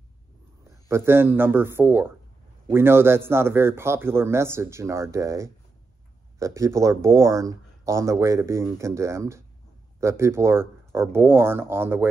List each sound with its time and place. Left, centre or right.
0.8 s speech: centre